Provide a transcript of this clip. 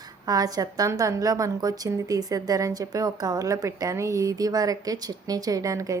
ఆ చెత్త అంతా అందులో పనికొచ్చింది తీసేద్దారని చెప్పి ఒక కవర్లో పెట్టాను. ఇది వరకే చట్నీ చేయడానికి.